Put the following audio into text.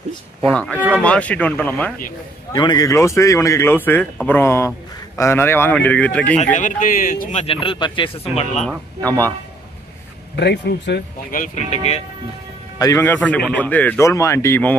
போகலாம். ஆக்சுவலாக mall street வந்துட்டோம் நம்ம. இவனுக்கு க்ளவுஸு, இவனுக்கு க்ளவுஸு, அப்புறம் நிறைய வாங்க வேண்டியிருக்குது ட்ரெக்கிங்க்கு. தவிர்த்து சும்மா ஜெனரல் பர்ச்சேசஸும் பண்ணலாம். ஆமாம், ட்ரை ஃப்ரூட்ஸு உங்க கேர்ள் ஃப்ரெண்டுக்கு. அது இவன் கேர்ள் ஃப்ரெண்டுக்கு வந்து டோல்மா ஆண்டி மோமோ.